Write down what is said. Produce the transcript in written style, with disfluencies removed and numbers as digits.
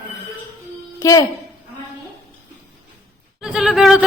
কে? চলো বেরোতে।